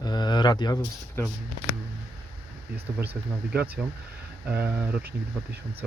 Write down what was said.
Radia, która jest to wersja z nawigacją, rocznik 2000.